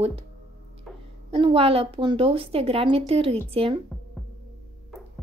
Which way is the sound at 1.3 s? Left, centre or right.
Centre.